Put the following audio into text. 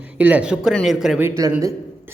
இல்லை சுக்கிரன் இருக்கிற வீட்டிலேருந்து.